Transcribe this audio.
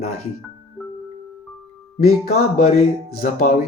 नाही. मी का बरे जपावे?